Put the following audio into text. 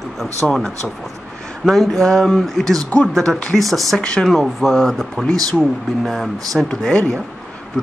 And so on and so forth. Now, it is good that at least a section of the police who've been sent to the area to